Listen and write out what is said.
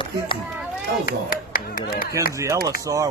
Mackenzie Ellisar.